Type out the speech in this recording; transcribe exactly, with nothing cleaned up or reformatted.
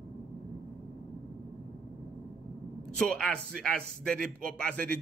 So as as they as they.